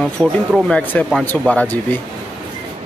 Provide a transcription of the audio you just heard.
14 pro max है 512 GB।